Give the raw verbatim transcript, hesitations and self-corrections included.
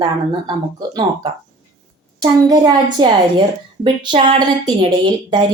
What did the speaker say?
എന്താണെന്ന് നമുക്ക് നോക്കാം. ശങ്കരാചാര്യർ ഭിക്ഷാടനത്തിനിടയിൽ.